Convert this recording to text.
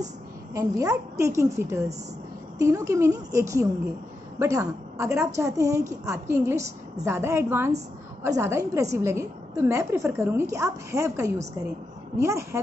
And we are taking fetus. तीनों के meaning एक ही होंगे। बट हाँ, अगर आप चाहते हैं कि आपकी इंग्लिश ज़्यादा एडवांस और ज़्यादा इंप्रेसिव लगे तो मैं प्रेफर करूँगी कि आप हैव का यूज़ करें। We are.